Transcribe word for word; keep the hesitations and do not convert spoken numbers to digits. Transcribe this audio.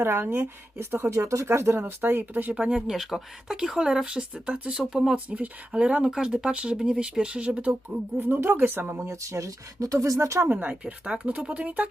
Generalnie jest to, chodzi o to, że każdy rano wstaje i pyta się: Pani Agnieszko, taki cholera wszyscy, tacy są pomocni, wiesz, ale rano każdy patrzy, żeby nie wyjść pierwszy, żeby tą główną drogę samemu nie odśnieżyć. No to wyznaczamy najpierw, tak? No to potem i tak.